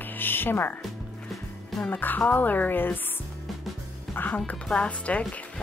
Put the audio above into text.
Shimmer. And then the collar is a hunk of plastic.